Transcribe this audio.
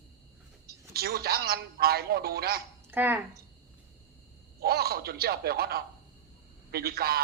คิวจังอันถ่ายหมอดูนะ ค่ะ โอ้ เขาจนเสียไปฮอดอเมริกา